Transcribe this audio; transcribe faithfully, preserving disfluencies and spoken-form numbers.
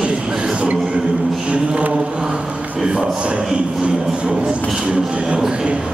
Шестого разряда мужчин на колодках. Ильфат Сагиев, Ульяновская область, на четвертой дорожке.